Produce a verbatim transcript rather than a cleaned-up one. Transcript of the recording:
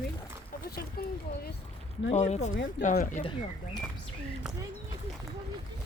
A początku mi powiesz. No nie Powiedz. powiem, to Dobra, idę. mi oddam. Że nie powiedz.